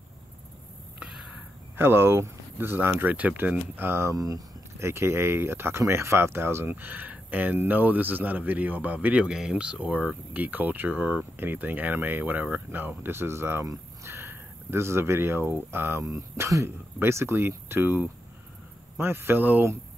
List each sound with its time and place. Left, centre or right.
1.8 s speech: right
4.1 s a sound: right
4.8 s speech: right
9.3 s speech: centre; by 19.7 s right